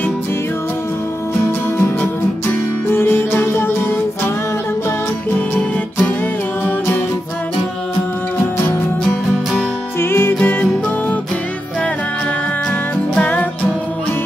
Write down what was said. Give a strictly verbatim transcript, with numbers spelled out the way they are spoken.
있지요. 우리 가정은 사랑받기에 태어난 사람. 지금도 그 사랑 받고.